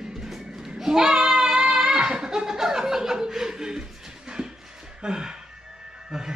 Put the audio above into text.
Okay.